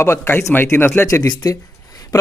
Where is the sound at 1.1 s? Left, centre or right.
Left.